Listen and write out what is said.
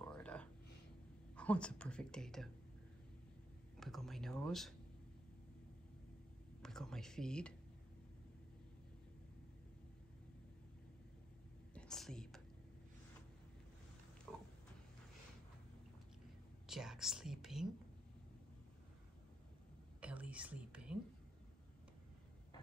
Florida. Oh, it's a perfect day to wiggle my nose, wiggle my feet, and sleep. Oh. Jack sleeping. Ellie sleeping.